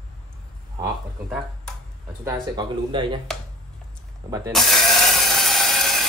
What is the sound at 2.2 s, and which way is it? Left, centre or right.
Speech, centre.